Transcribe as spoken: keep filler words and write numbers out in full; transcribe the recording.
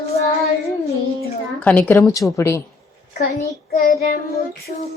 వారి మీద కనికరము చూపుడి. కనికరము.